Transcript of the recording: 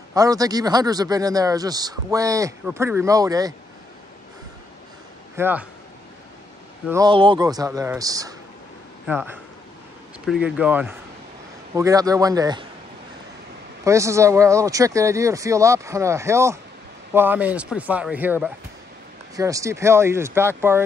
I don't think even hunters have been in there. It's just way, we're pretty remote, eh? Yeah. There's all logos out there. It's pretty good going. We'll get up there one day. But this is a little trick that I do to fuel up on a hill. Well, I mean, it's pretty flat right here, but if you're on a steep hill, you just back bar.